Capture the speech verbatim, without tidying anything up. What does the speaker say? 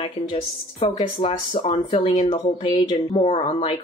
I can just focus less on filling in the whole page and more on like